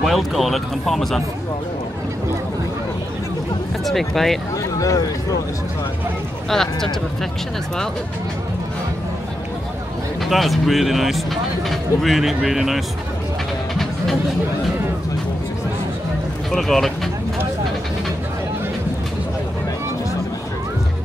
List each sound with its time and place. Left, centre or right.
0.0 s speech: centre
3.8 s speech: centre
4.7 s speech: left
6.5 s speech: centre
10.2 s speech: centre
16.5 s speech: centre